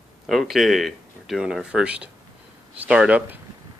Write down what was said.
Okay, we're doing our first startup.